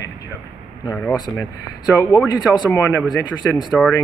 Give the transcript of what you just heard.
Joke. All right, awesome, man. So what would you tell someone that was interested in starting